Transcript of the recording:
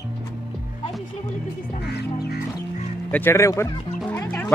चढ़ रहे ऊपर।